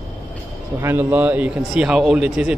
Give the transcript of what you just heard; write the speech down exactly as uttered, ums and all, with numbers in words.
SubhanAllah, you can see how old it is.